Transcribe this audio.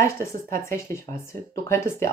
Vielleicht ist es tatsächlich was. Du könntest dir